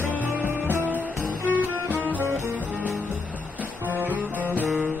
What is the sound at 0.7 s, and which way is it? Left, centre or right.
Music, right.